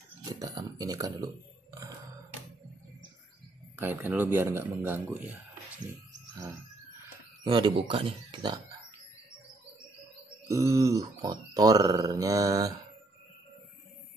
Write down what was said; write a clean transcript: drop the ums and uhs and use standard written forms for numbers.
Kita ini kan dulu, kaitkan dulu biar nggak mengganggu ya. Sini. Nah, ini udah dibuka nih kita. Kotornya.